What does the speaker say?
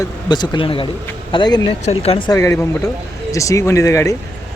ಬಸವ ಕಲ್ಯಾಣ ಗಾಡಿ. ಅದಾಗೆ ನೆಕ್ಸ್ಟ್ ಅಲ್ಲಿ ಕಾಣಿಸ್ತಾ ಇರೋ ಗಾಡಿ ಬಂದ್ಬಿಟ್ಟು ಜಸ್ಟ್ ಈಗ ಬಂದಿದೆ ಗಾಡಿ.